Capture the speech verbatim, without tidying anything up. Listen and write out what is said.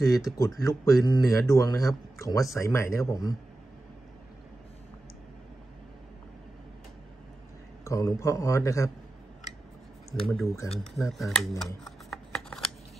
คือตะกรุดลูกปืนเหนือดวงนะครับ ของวัดสายใหม่นะครับผม ของหลวงพ่อออสนะครับ เดี๋ยวมาดูกันหน้าตาเป็นไง